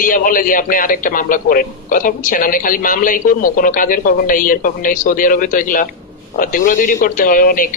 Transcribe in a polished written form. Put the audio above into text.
দিয়া বলে যে আপনি আরেকটা মামলা করেন। কথা বলছেন, আপনি খালি মামলাই করবো, কোনো কাজের খবর নাই, ইয়ের খবর নাই। সৌদি আরবে তো এগুলা দৌড়াদৌড়ি করতে হয় অনেক।